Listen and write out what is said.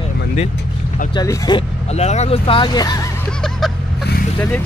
मंदिर। अब चलिए, और लड़का गुस्सा आ गया। तो चलिए।